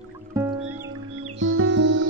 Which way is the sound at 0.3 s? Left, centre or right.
Centre.